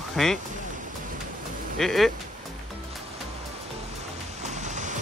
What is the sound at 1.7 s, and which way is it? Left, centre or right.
Speech, centre.